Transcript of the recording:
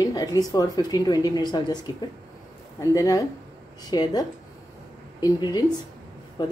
At least for 15-20 minutes I'll just keep it, and then I'll share the ingredients for